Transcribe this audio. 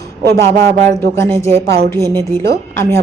ওর বাবা আবার দোকানে যেয়ে পাউরুটি এনে দিল। আমি।